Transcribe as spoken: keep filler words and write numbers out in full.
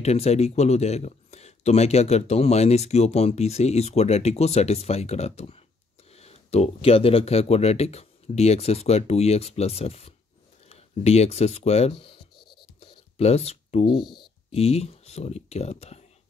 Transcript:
Hand side equal हो जाएगा। तो मैं क्या करता हूँ, minus Q upon P से इस क्वाड्रेटिक को सेटिस्फाई कराता हूँ। तो क्या दे रखा है quadratic, d x square two e x plus f, d x square plus two e, sorry क्या था।